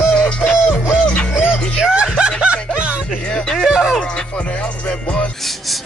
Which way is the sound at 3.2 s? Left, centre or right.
Left.